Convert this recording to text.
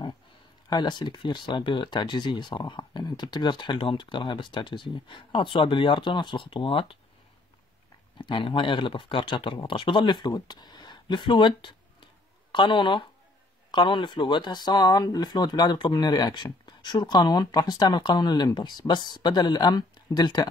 هاي الأسئلة كثير صعبة، تعجيزية صراحة، يعني أنت بتقدر تحلهم، تقدر، هاي بس تعجيزية. هذا سؤال بلياردو، نفس الخطوات. يعني هاي أغلب أفكار chapter 14. بضل ال fluid. ال fluid قانونه، قانون ال fluid. هسه هون ال fluid بالعادة بيطلب مني reaction. شو القانون؟ راح نستعمل قانون ال impulse، بس بدل ال M delta.